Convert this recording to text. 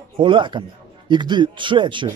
Polakami. I gdy trzeci